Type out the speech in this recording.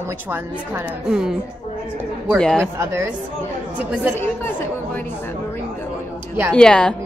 Which ones kind of work with others. Was it you guys that were writing about moringa oil? Yeah. Yeah.